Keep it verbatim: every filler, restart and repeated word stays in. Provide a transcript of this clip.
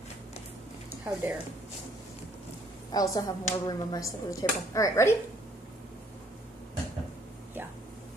How dare. I also have more room on my side of the table. All right, ready? Yeah.